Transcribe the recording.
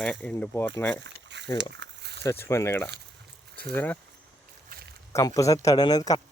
ఎండిపోతున్నాయి. ఇదిగో చచ్చిపోయింది ఇక్కడ చూసారా. కంపల్సరీ తడి అనేది.